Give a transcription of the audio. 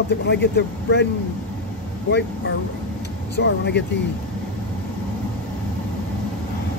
That when I get the bread and white, or sorry, when I get the